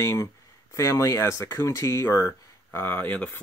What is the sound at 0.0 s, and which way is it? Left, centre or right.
Speech, left.